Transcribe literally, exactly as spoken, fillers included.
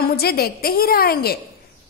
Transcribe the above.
मुझे देखते ही रहेंगे?